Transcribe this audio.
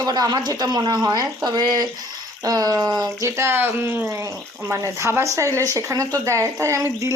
বলে আমার যেটা মনে হয়। তবে যেটা মানে ধাবা স্টাইলে সেখানে তো দেয়, তাই আমি দিলাম।